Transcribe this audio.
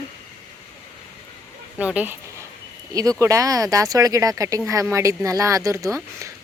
ನೋಡಿ, ಇದು ಕೂಡ ದಾಸವಾಳ ಗಿಡ ಕಟಿಂಗ್ ಮಾಡಿದ್ನಲ್ಲ ಅದ್ರದ್ದು.